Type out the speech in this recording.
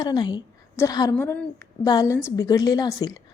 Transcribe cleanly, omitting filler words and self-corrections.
कारण आहे, जर हार्मोनल बॅलन्स बिघडलेला असेल.